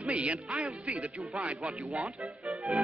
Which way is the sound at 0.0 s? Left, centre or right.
Right.